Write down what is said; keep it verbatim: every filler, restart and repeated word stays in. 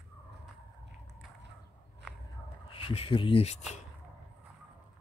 Шифер есть.